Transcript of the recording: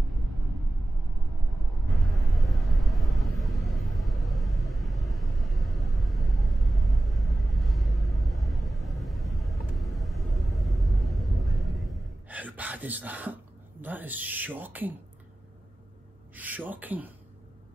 How bad is that? That is shocking. Shocking.